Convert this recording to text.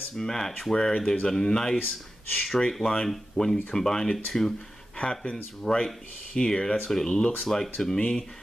Match where there's a nice straight line when we combine the two happens right here. That's what it looks like to me.